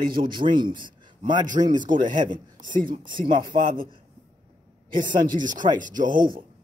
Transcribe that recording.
Your dreams. My dream is go to heaven. See my Father, his son Jesus Christ, Jehovah.